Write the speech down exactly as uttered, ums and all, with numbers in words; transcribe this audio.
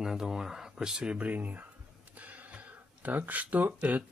Я думаю, посеребрению. Так что это.